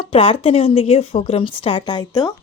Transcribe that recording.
ಪ್ರಾರ್ಥನೆಯೊಂದಿಗೆ program start ಆಯಿತು.